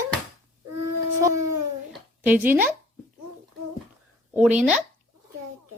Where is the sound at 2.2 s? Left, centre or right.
Centre.